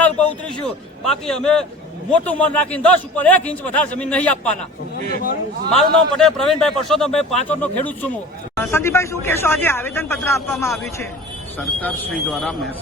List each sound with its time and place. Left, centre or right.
0.0 s a sound: centre
1.2 s a man's voice: centre
4.9 s a man's voice: right
5.7 s a man's voice: centre